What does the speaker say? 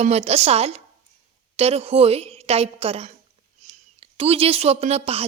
सहमत असाल तर होय टाईप करा. तू जे स्वप्न पाहत.